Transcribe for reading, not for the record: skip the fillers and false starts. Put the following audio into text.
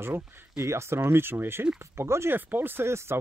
I astronomiczną jesień. W pogodzie w Polsce jest całkiem.